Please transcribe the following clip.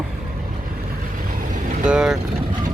Так.